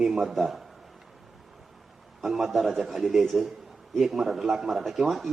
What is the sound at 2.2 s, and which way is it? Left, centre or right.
A man's voice, centre.